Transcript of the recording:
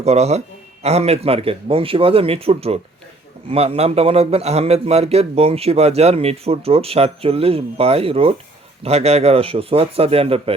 করা হয়। Ahmed market, Bangshibazar, Mitford road. নামটা মনে রাখবেন, Ahmed market, Banshibazar, Mitford road, 47 by road, Dhaka 1100, Sohad Sadi enterprise.